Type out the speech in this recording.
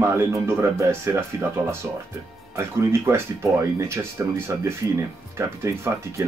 Non dovrebbe essere affidato alla sorte. Alcuni di questi poi necessitano di sabbia fine. Capita infatti che